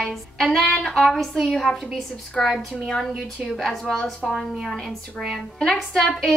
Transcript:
And then obviously you have to be subscribed to me on YouTube as well as following me on Instagram. The next step